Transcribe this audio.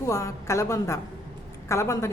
ఎక్కువ కలబందని.